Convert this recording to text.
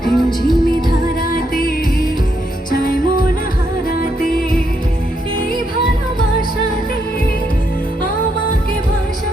ঝিমে ধারাতে চাই মন হারাতে, এই ভালোবাসাতে আমাকে।